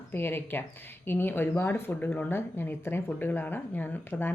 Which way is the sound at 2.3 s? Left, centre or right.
Left.